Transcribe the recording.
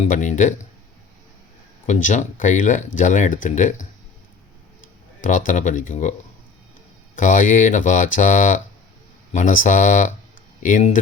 பண்ணிட்டு கொஞ்சம் கையில் ஜலம் எடுத்துட்டு பிரார்த்தனை பண்ணிக்கோங்க. காயேன வாச்சா மனசா.